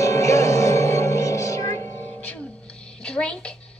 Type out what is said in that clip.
Yes. Be sure to drink.